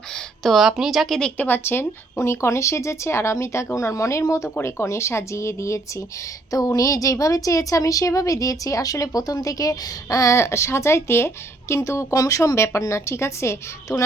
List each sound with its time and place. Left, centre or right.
0.1 s a sound: centre
0.5 s speech: centre
1.4 s speech: left
2.1 s speech: left
4.6 s speech: left
6.5 s speech: left
10.3 s speech: left